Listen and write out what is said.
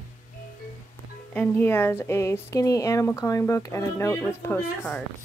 And he has a skinny animal coloring book and a note with postcards.